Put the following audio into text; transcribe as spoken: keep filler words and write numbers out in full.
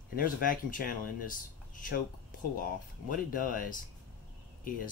And there's a vacuum channel in this choke pull-off. And what it does is